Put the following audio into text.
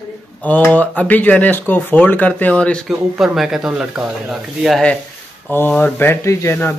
और अभी जो है ना इसको फोल्ड करते हैं और इसके ऊपर मैं कहता हूँ लटका रख दिया है। और बैटरी जो है ना।